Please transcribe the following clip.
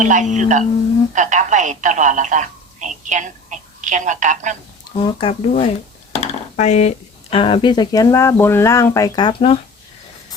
หลายซื้อก็กลับไว้ตลอดละจ้ะให้เขียนว่ากลับนำ อ๋อกลับด้วย ไป พี่จะเขียนว่าบนล่างไปกลับเนาะ